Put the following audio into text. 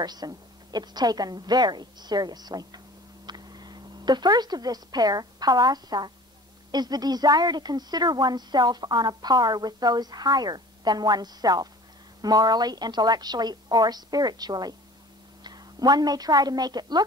Person. It's taken very seriously. The first of this pair, Palasa, is the desire to consider oneself on a par with those higher than oneself, morally, intellectually, or spiritually. One may try to make it look